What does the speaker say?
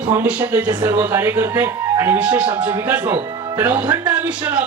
Foundation, त्यांचे सर्व कार्यकर्ते आणि विशेष आमचे विकास भाऊ, त्यांना उदंड आयुष्य.